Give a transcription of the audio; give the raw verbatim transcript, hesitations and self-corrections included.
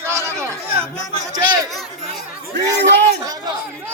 We want.